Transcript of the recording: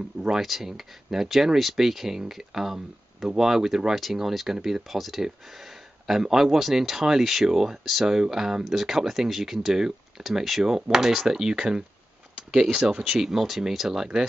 Writing. Now, generally speaking, the wire with the writing on is going to be the positive. I wasn't entirely sure, so there's a couple of things you can do to make sure. One is that you can get yourself a cheap multimeter like this.